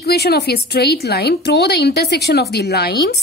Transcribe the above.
Equation of a straight line through the intersection of the lines.